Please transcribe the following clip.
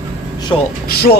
Що? Що?